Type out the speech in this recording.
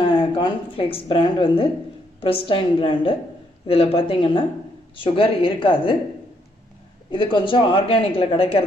Cornflakes brand வந்து pristine brand. இதில் பார்த்திங்கன்னா சுகர் இருக்காது. இது கொஞ்சம் ஆர்கானிக்கில் கிடைக்கிறது.